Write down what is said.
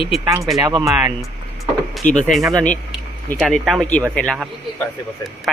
ติดตั้งไปแล้วประมาณ กี่เปอร์เซ็นต์ครับตอนนี้ มีการติดตั้งไปกี่เปอร์เซ็นต์แล้วครับ 80%